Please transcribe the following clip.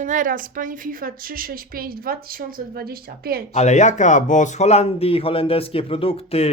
Z pani FIFA 365 2025. Ale jaka? Bo z Holandii, holenderskie produkty.